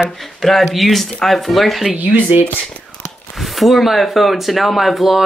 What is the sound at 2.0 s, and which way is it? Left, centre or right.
Speech, right.